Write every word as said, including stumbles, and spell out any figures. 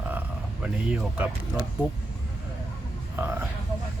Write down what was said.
วันนี้อยู่กับโน้ตบุ๊ก